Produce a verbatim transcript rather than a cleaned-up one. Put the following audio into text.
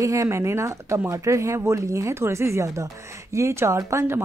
हैं मैंने ना टमाटर हैं वो लिए हैं थोड़े से ज़्यादा, ये चार पांच।